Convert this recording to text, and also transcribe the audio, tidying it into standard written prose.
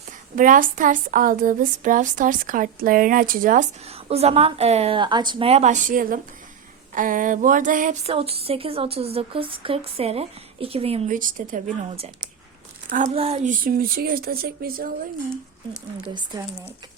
Brawl Stars aldığımız Brawl Stars kartlarını açacağız. O zaman açmaya başlayalım. Bu arada hepsi 38, 39, 40 seri 2023'te tabii ne olacak? Abla yüzümüzü göstersek bir şey olur mu? Göstermek.